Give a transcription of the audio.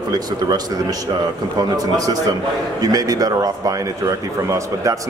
Conflicts with the rest of the components in the system, you may be better off buying it directly from us, but that's